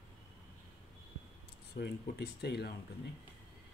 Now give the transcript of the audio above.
So input ఇస్తే ఇలా ఉంటుంది.